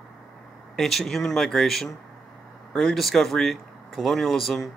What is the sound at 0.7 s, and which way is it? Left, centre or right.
Speech, centre.